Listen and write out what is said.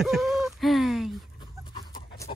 Ay.